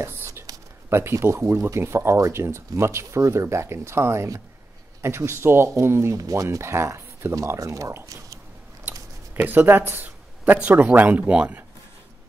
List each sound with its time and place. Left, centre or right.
0.0 s a sound: right
0.8 s speech: right
6.1 s speech: right
6.6 s speech: right
7.4 s speech: right
9.3 s speech: right
10.4 s speech: right